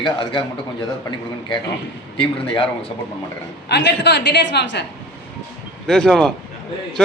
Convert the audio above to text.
அதுக்காக மட்டும் கொஞ்சம் ஏதாவது பண்ணி கொடுங்கன்னு கேட்கணும். டீம்ல இருந்து யாரும் உங்களுக்கு சப்போர்ட் பண்ண மாட்டேங்கிறாங்க. அங்க எடுத்துக்கோங்க தினேஷ் மாம் சார். தேசமா.